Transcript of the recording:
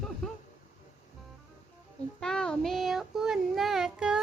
ไอ้เต้าแมวอ้วนหน้าก